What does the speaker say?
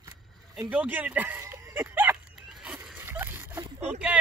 And go get it. Okay.